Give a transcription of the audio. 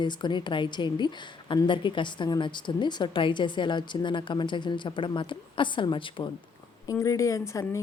చేసుకొని ట్రై చేయండి, అందరికీ ఖచ్చితంగా నచ్చుతుంది. సో ట్రై చేసి ఎలా వచ్చిందో నాకు కమెంట్ సెక్షన్లో చెప్పడం మాత్రం అస్సలు మర్చిపోవద్దు. ఇంగ్రీడియంట్స్ అన్నీ.